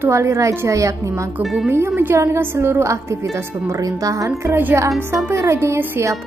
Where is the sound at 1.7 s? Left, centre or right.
Right.